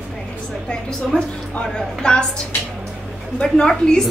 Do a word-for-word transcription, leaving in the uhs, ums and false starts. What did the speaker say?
Thank you sir, thank you so much. और last but not least.